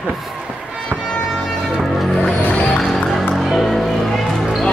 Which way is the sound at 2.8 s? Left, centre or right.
Centre.